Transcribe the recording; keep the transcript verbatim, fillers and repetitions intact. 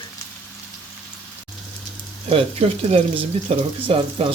Evet, köftelerimizin bir tarafı kızardıktan